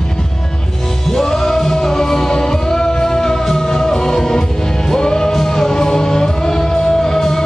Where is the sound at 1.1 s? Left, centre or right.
Centre; by 7.0 s left.